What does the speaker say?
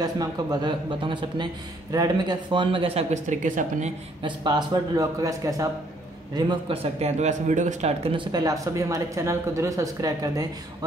मैं आपको बताऊंगा अपने रेडमी के फ़ोन में कैसे आप किस तरीके से अपने पासवर्ड लॉक का कैसे आप रिमूव कर सकते हैं। तो ऐसे वीडियो को स्टार्ट करने से पहले आप सभी हमारे चैनल को जरूर सब्सक्राइब कर दें। और।